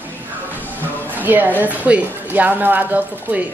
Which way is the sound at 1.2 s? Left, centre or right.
Right.